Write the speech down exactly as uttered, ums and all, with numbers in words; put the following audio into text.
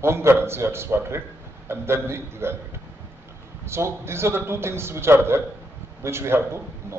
Home currency at spot rate, and then we evaluate. So these are the two things which are there, which we have to know.